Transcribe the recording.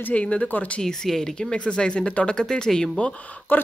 ചെയ്യുന്നത് കുറച്ച് ഈസി ആയിരിക്കും. എക്സസൈസിന്റെ തുടക്കത്തിൽ ചെയ്യുമ്പോൾ കുറച്ച്.